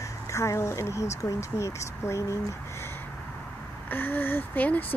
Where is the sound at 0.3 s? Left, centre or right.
Left.